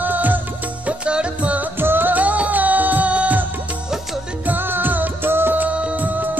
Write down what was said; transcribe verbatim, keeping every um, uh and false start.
او تڑپاں توں، او سڈکاں توں۔